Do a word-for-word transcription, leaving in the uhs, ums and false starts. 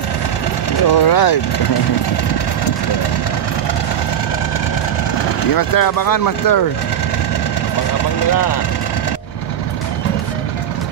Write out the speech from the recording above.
Alright. Sige, Master, abangan, Master. Abang-abang nila.